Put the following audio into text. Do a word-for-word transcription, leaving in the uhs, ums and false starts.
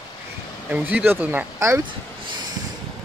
En hoe ziet dat er nou uit?